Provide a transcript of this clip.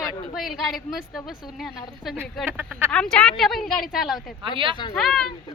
बैलगाडीत मस्त बसून नेणार सगळीकडे. आमच्या आत्या बैलगाडी चालवतात. हा.